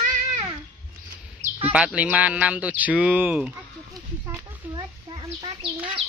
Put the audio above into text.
4, 5, 6, 7. 1, 2, 3, 4, 5.